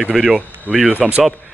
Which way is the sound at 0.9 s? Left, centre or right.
Right.